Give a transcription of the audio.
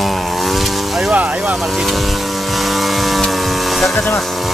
Ahí va, Marquito. Acércate más.